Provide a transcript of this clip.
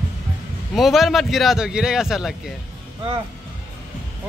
Mobile मत गिरा दो, गिरेगा सर लग के। हाँ।